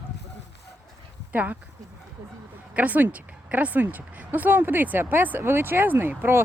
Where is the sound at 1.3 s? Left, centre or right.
Right.